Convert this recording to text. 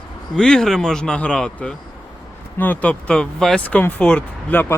В ігри можна грати. Ну, тобто весь комфорт для